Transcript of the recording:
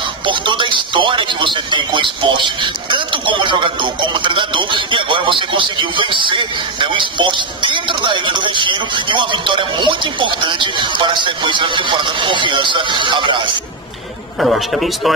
Por toda a história que você tem com o Sport, tanto como jogador como treinador, e agora você conseguiu vencer, né, o Sport dentro da Ilha do Retiro e uma vitória muito importante para a sequência da temporada do Confiança. Abraço. Eu acho que a minha história.